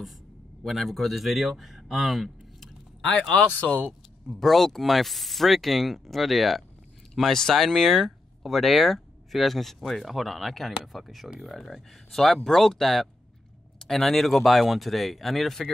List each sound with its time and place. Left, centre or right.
0.7 s speech: centre
3.0 s speech: centre
3.3 s speech: left
3.8 s speech: centre